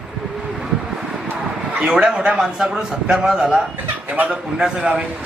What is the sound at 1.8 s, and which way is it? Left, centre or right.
A man's voice, centre.